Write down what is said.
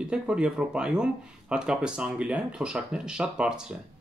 Գիտեք, որ Եվրոպայում, հատկապես Անգլիայում, թոշակները շատ բարձր են։